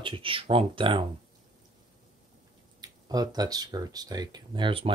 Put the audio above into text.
It shrunk down. But that skirt steak. And there's my